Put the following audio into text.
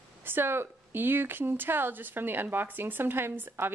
So you can tell just from the unboxing, sometimes